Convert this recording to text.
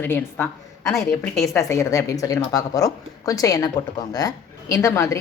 Ingredients தான். ஆனால் இது எப்படி டேஸ்ட்டாக செய்கிறது அப்படின்னு சொல்லி நம்ம பார்க்க போகிறோம். கொஞ்சம் எண்ணெய் போட்டுக்கோங்க. இந்த மாதிரி.